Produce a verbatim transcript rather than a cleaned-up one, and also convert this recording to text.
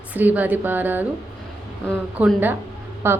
శ్రీవారి పాదాలు, కొండ.